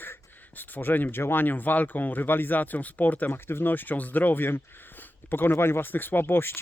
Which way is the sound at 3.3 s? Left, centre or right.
Left.